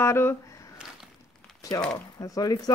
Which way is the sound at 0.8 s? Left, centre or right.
Centre.